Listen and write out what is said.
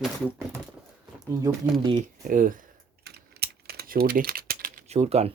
ยุบยุบ ยิ่งยุบยิ่งดี เออ ชูดดิ ชูดก่อน